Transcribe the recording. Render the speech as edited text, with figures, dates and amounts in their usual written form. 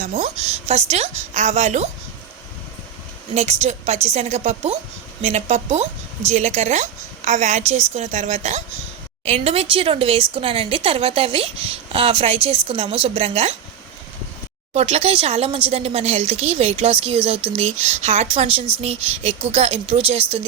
First ఆవాలు, next పచ్చిశనగపప్పు, మినపప్పు, జీలకర్ర అవి యాడ్ చేసుకున్న తర్వాత ఎండుమిర్చి 2 వేసుకున్నానండి. తర్వాత అవి ఫ్రై చేసుకుందాము శుభ్రంగా. పొట్లకాయ చాలా మంచిదండి మన హెల్త్కి, వెయిట్ లాస్కి యూజ్ అవుతుంది, హార్ట్ ఫంక్షన్స్ని ఎక్కువగా ఇంప్రూవ్ చేస్తుంది.